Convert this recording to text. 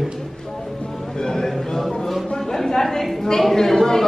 Well done. Thank you.